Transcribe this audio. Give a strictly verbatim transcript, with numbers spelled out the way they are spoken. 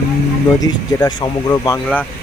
নদী, যেটা সমগ্র বাংলা।